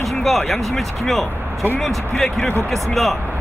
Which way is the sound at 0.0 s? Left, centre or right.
Centre.